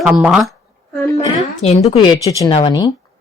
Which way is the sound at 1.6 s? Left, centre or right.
Left.